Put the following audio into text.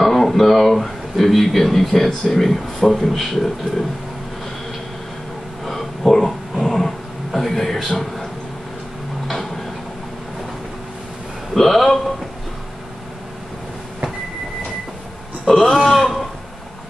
I don't know if you can't see me. Fucking shit, dude. Hold on, hold on. I think I hear something. Hello? Hello?